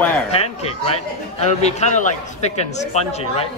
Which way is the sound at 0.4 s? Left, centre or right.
Centre.